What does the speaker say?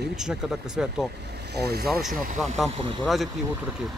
Ivičnjaka, dakle sve je to završeno, tampon je dorađati, utorak je.